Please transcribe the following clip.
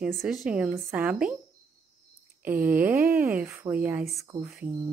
Sujinho, não sabem? É, foi a escovinha.